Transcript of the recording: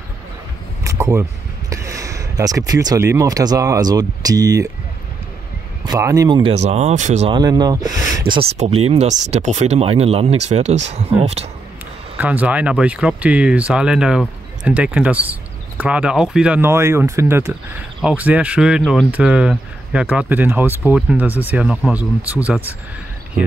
Cool. Ja, es gibt viel zu erleben auf der Saar. Also die Wahrnehmung der Saar für Saarländer, ist das Problem, dass der Prophet im eigenen Land nichts wert ist, oft? Kann sein, aber ich glaube, die Saarländer entdecken das gerade auch wieder neu und finden das auch sehr schön und ja, gerade mit den Hausbooten, das ist ja nochmal so ein Zusatz hier.